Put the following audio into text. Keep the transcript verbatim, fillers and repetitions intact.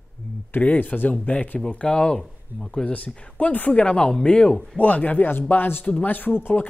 Três, fazer um back vocal, uma coisa assim. Quando fui gravar o meu, boa, gravei as bases e tudo mais, fui colocar.